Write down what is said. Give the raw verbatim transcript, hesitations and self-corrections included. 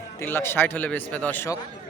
তিন লাখ ষাট হলে বেচবে দর্শক।